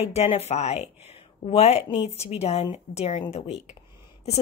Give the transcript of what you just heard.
Identify what needs to be done during the week. This